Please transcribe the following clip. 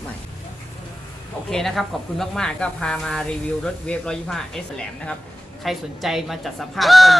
ใหม่ โอเคนะครับ ขอบคุณมาก ๆ ก็พามารีวิวรถเวฟ125 S แหลมนะครับ ใครสนใจมาจัดสภาพก็